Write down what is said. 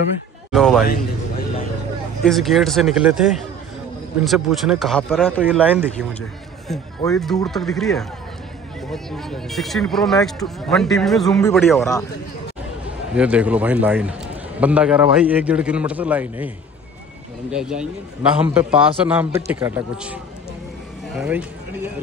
लो भाई, इस गेट से निकले थे, इनसे पूछने कहाँ पर है, तो ये लाइन दिखी मुझे और ये दूर तक दिख रही है। 16 Pro Max 1 TB में जूम भी बढ़िया हो रहा। ये देख लो भाई लाइन, बंदा कह रहा भाई 1-1.5 किलोमीटर तक लाइन है। हम जाएंगे ना, हम पे पास है ना हम पे टिकट है कुछ है भाई।